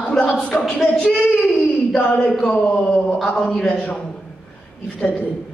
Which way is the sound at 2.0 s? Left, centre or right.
Left.